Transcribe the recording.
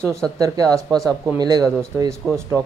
170 के आसपास आपको मिलेगा दोस्तों इसको स्टॉक।